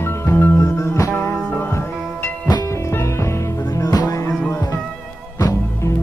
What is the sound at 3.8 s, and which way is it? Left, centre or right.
Music, left.